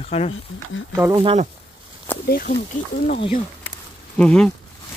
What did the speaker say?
Khá nó. Cho luôn ha nè. Đây không kỹ ứ nổi rồi. Ừ.